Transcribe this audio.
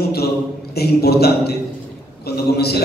Minuto es importante. Cuando comencé la